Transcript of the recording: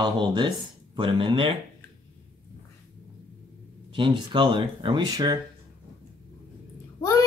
I'll hold this, put him in there. Change his color. Are we sure?